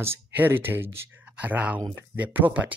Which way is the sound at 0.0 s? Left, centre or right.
Right.